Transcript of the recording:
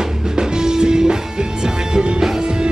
Do you have the time for us?